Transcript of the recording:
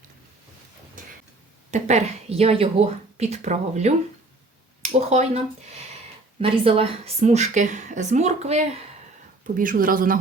Тепер я його підправлю охайно. Нарізала смужки з моркви, побіжу зразу на.